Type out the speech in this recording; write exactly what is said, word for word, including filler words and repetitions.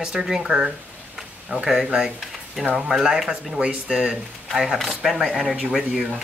Mister Drinker. Okay, like, you know, my life has been wasted. I have spent my energy with you.